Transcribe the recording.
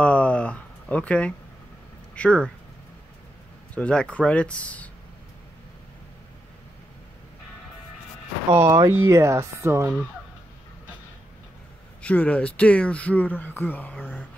Okay. Sure. So is that credits? Oh yeah, son. Should I stay or should I go?